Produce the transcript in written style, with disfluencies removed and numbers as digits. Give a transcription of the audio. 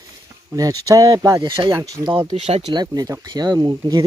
Này trái ba chỉ sai yang chín đó tôi sai chỉ lấy của này cho khía một cái.